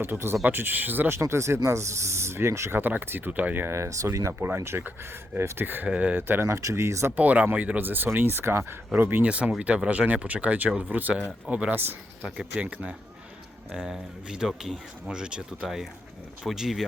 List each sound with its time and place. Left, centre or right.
0.0 s speech: right
1.1 s speech: right
2.7 s speech: right
3.8 s speech: right
4.4 s speech: right
5.9 s speech: right
6.1 s speech: right
6.5 s speech: right
6.7 s speech: right
7.2 s speech: right
9.2 s speech: right
13.7 s speech: centre
15.0 s speech: centre